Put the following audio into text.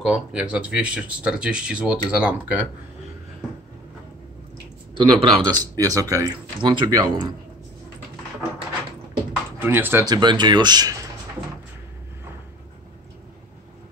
Jak za 240 zł za lampkę. To naprawdę jest ok. Włączę białą. Tu niestety będzie już.